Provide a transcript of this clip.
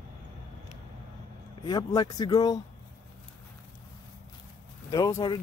Yep, Lexi girl. Those are the